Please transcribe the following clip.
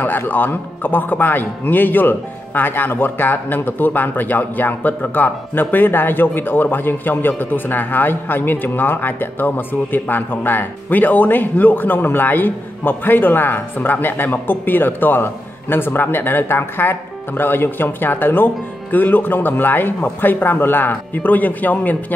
ល្អិតល្អន់ក្បោះក្បាយងាយយល់អាចអនុវត្តកើតនិងទទួលបានប្រយោជន៍យ៉ាងពិតប្រាកដ។ នៅពេលដែលយកវីដេអូរបស់យើងខ្ញុំយកទៅទស្សនាហើយ ហើយមានចម្ងល់អាចតាក់ទងមកសួរទៀតបានផងដែរ។ វីដេអូនេះលក់ក្នុងតម្លៃ20ដុល្លារសម្រាប់អ្នកដែលមក copy ដោយផ្ទាល់ និងសម្រាប់អ្នកដែលនៅតាមខេត្តតម្រូវឲ្យយើងខ្ញុំផ្ញើទៅនោះ គឺលក់ក្នុងតម្លៃ25ដុល្លារ ពីព្រោះយើងខ្ញុំមានផ្ញើ។